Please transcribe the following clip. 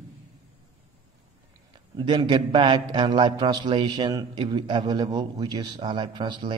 Then get back and live translation if available, which is live translation.